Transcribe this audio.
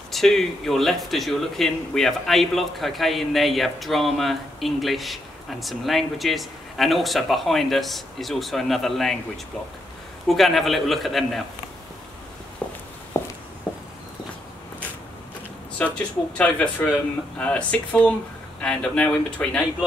To your left as you're looking, we have A block, okay, in there you have drama, English and some languages, and also behind us is also another language block. We'll go and have a little look at them now. So I've just walked over from sixth form and I'm now in between A block.